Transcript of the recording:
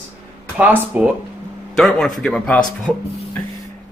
Passport. Don't want to forget my passport.